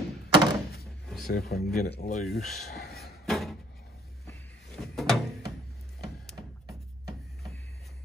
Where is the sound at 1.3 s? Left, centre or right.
Left.